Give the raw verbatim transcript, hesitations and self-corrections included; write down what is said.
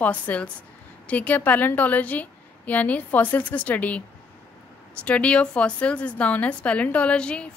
Fossils. ठीक है, palaeontology यानी फॉसिल्स की study. Study of fossils is known as paleontology.